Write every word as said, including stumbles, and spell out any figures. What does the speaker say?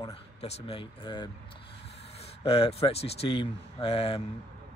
Want to decimate um, uh, Fretzi's team. Um,